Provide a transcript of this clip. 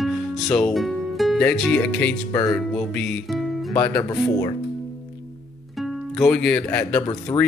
So Neji, a Caged Bird will be my number 4. Going in at number 3,